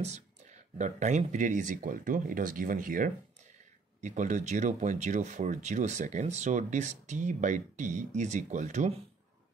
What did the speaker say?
The time period is equal to, it was given here, equal to 0.040 seconds. So this T by T is equal to